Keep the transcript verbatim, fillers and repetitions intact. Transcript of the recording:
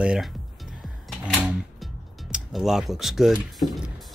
Later. Um, the lock looks good.